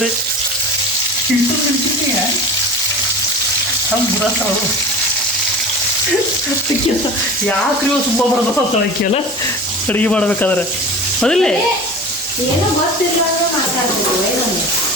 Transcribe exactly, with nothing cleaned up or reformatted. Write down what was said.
ಮೆಣಸಿನ್ಕಾಯಿ ಹಂಗೆ ಬುಡತ್ತಾಳು. ಯಾಕ್ರಿ ಸುಮ್ಮ ಬರೋದು ಅಕ್ಕಿಯಲ್ಲ ಅಡುಗೆ ಮಾಡ್ಬೇಕಾದ್ರೆ ಮೊದಲೇ. ಏನೋ ಗೊತ್ತಿರ್ಲಾರ್ದ ಮಾತಾಡ್ತೀವಿ.